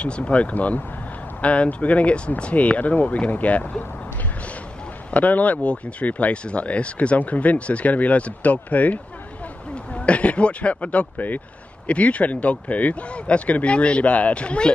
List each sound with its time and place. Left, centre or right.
0.0 s speech: left
5.1 s speech: left